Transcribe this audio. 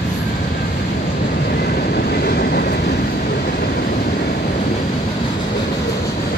(no speech)